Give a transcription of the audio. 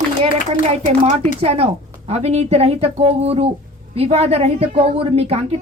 ఏ రకంగా అయితే మాట ఇచ్చానో అవినీతి రహిత కోవూరు, వివాద రహిత కోవూరు మీకు అంకితం.